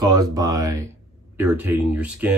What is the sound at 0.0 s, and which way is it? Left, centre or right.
Speech, centre.